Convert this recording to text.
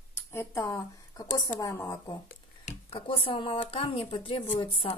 Это кокосовое молоко. Кокосового молока мне потребуется.